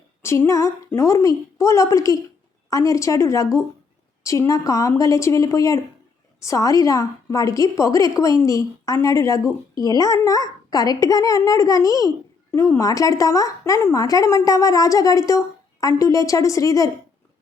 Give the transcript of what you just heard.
చిన్న నోర్మి, పో లోపలికి అని అరిచాడు రఘు. చిన్న కామ్గా లేచి వెళ్ళిపోయాడు. సారీరా, వాడికి పొగరు ఎక్కువైంది అన్నాడు రఘు. ఎలా అన్నా కరెక్ట్గానే అన్నాడు కానీ నువ్వు మాట్లాడతావా, నన్ను మాట్లాడమంటావా రాజాగాడితో అంటూ లేచాడు శ్రీధర్.